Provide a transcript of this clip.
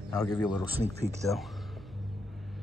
I'll give you a little sneak peek though.